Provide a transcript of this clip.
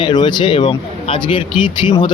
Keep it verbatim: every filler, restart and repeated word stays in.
রয়েছে এবং আজকের কি থিম হতে।